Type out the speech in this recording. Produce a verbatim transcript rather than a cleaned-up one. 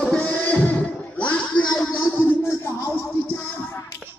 Okay. Lastly, I would like to request the house teacher.